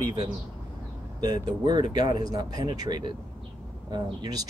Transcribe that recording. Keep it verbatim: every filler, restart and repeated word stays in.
Even the, the word of God has not penetrated. Um, you're just